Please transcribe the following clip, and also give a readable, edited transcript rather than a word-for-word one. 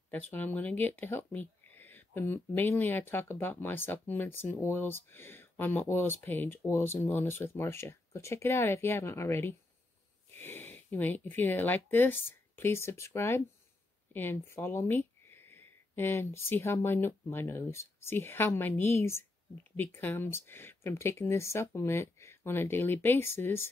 That's what I'm going to get to help me. But mainly I talk about my supplements and oils on my oils page, Oils and Wellness with Marsha. Go check it out if you haven't already. Anyway, if you like this, please subscribe and follow me and see how my knees becomes from taking this supplement on a daily basis.